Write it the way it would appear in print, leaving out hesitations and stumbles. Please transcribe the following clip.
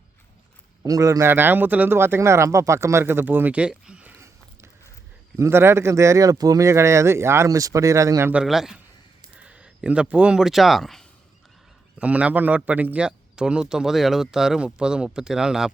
உங்களுக்கு நேமத்துலேருந்து பார்த்திங்கன்னா ரொம்ப பக்கமாக இருக்குது பூமிக்கு. இந்த ரேட்டுக்கு இந்த ஏரியாவில் பூமியே கிடையாது. யாரும் மிஸ் பண்ணிடாதீங்க நண்பர்களே. இந்த பூமி பிடிச்சா நம்ம நம்பர் நோட் பண்ணிக்கங்க. 99 76 30 34 40.